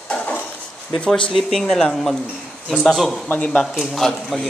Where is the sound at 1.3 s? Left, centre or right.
Centre.